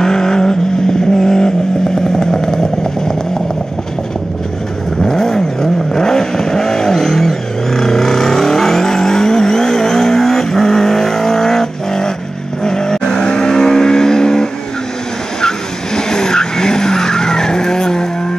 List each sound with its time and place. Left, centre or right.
0.0 s vehicle: centre
5.0 s vehicle: centre